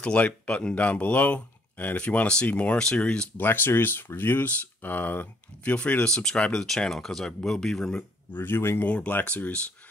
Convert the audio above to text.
The like button down below. And if you want to see more Black Series reviews, feel free to subscribe to the channel because I will be reviewing more Black Series.